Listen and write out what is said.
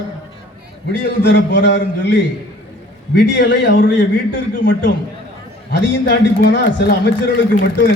விடியல் தர போறாருன்னு சொல்லி விடியலை அவருடைய வீட்டிற்கு மட்டும், அதையும் தாண்டி போனா சில அமைச்சர்களுக்கு மட்டும்.